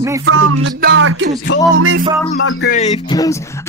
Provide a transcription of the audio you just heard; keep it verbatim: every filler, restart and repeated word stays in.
Me from the dark and pull me from my grave. 'Cause